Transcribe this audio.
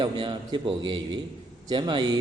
က်များဖြစ်ပေါ်ခဲ့၍ ကျန်းမာရေး။